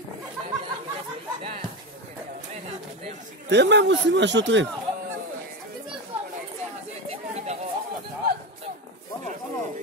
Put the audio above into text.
תראה מה הם עושים השוטרים.